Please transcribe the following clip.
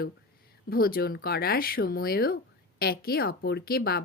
ভোজন করার সময়েও একে অপরকে বাবা।